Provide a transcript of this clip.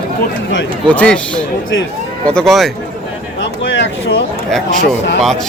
25। কত কয়? দাম কয় 100। 105।